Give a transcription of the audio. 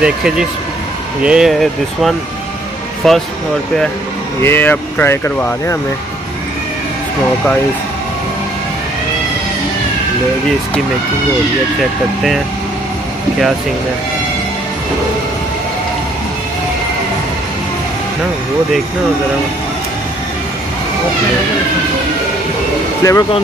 देखिए जी, ये this one first floor पे है, ये अब ट्राई करवा रहे हैं हमें स्मोक आइस। ले जी, इसकी मेकिंग हो रही है, चेक करते हैं क्या सीन है ना, वो देखना ज़रा। फ्लेवर कौन।